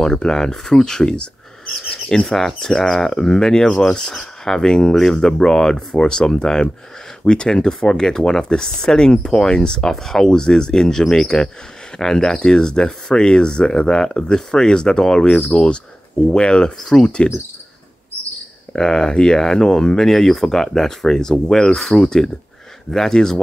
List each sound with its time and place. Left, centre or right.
0.0 s speech: centre
18.7 s speech: centre